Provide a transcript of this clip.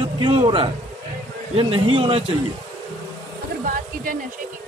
क्यों हो रहा है? ये नहीं होना चाहिए। अगर बात की जाए नशे की।